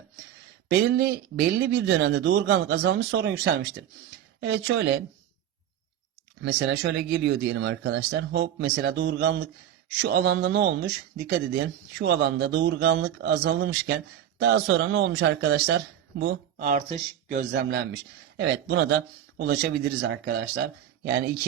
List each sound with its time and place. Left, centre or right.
0.7 s speech: right
6.4 s speech: right
17.7 s speech: right